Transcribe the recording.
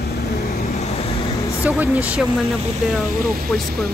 Сьогодні ще в мене буде урок польської.